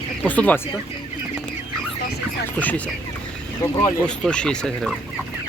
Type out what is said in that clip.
По 120, так? 160. 160. По 160 гривень.